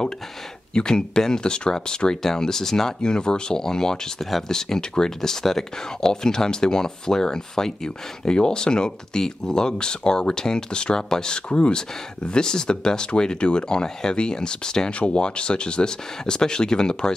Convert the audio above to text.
You can bend the strap straight down. This is not universal on watches that have this integrated aesthetic. Oftentimes they want to flare and fight you. Now you also note that the lugs are retained to the strap by screws. This is the best way to do it on a heavy and substantial watch such as this, especially given the price.